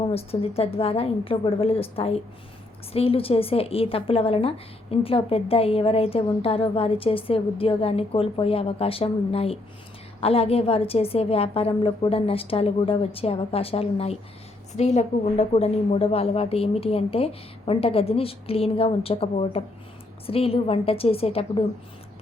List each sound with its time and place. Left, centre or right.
0.1 s a woman's voice: left